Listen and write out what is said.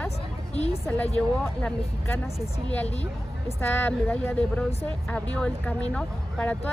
Y se la llevó la mexicana Cecilia Lee. Esta medalla de bronce abrió el camino para todas.